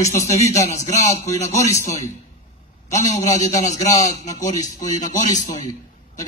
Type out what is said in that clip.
Što ste vi danas, grad koji na gori stoji. Danilovgrad je danas grad koji na gori stoji. Da